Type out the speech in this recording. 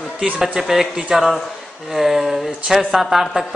30 बच्चे पे एक टीचर और 6, 7, 8 तक।